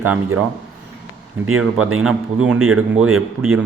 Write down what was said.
காமிக்கிறோம். இன்டீரியர் பார்த்தீங்கன்னா புது வண்டி எடுக்கும்போது எப்படி.